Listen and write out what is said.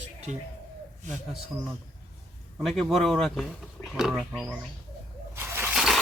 রাখা সুন্নত। অনেকে বড়ও রাখে, বড় রাখাও ভালো।